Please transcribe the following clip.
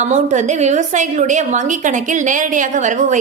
Amount வந்து விவசாயிகளுடைய வங்கி கணக்கில் நேரடியாக வரவு.